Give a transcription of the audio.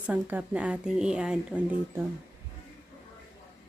Sangkap na ating i-add on dito.